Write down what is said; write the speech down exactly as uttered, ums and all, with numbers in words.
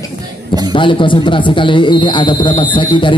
Kembali konsentrasi kali ini ada bernama Seki dari.